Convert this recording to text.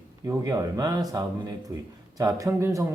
요게 얼마? 4분의 V. 자, 평균 속력.